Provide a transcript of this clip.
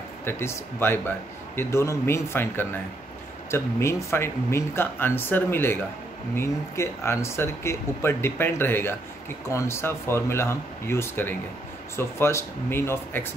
that is y bar. ये दोनों mean find करना है। जब मीन का आंसर मिलेगा, मीन के आंसर के ऊपर डिपेंड रहेगा कि कौन सा फॉर्मूला हम यूज़ करेंगे। So first mean of x.